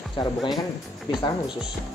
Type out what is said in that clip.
Cara bukanya kan pista kan khusus.